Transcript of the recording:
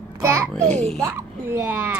Already. Yeah.